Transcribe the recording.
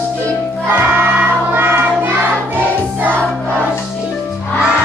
Chwała na wysokości.